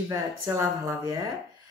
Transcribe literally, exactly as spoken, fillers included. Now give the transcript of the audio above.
Celá v hlavě.